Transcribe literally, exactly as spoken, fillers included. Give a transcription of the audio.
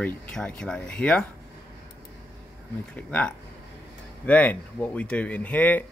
Calculator here. Let me click that. Then what we do in here